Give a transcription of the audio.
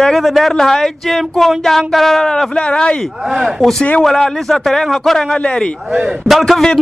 Sheegada dheer lahaa jimkuunjaangalalafleeraay usii walaalisa tareenha korenga leeri dalka.